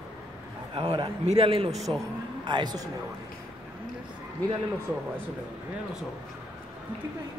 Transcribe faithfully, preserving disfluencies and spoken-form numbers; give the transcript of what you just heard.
Ahora, mírale los ojos a esos leones. Mírale los ojos a esos leones. Mírale los ojos.